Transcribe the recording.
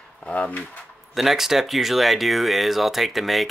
The next step usually I do is I'll take the make